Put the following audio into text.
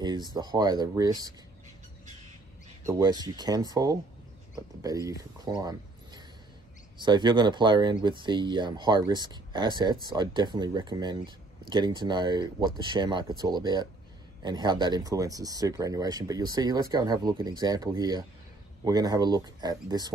Is the higher the risk, the worse you can fall, but the better you can climb. So if you're going to play around with the high risk assets, I definitely recommend getting to know what the share market's all about and how that influences superannuation. But you'll see, let's go and have a look at an example here. We're going to have a look at this